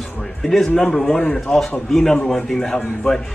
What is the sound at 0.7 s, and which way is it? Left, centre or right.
Speech, left.